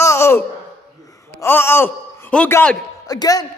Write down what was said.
Uh-oh. Uh-oh. Oh God. Again.